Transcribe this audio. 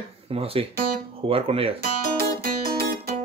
Vamos así, jugar con ellas.